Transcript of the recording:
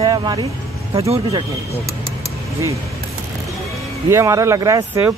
है हमारी खजूर की चटनी जी। ये हमारा लग रहा है सेव।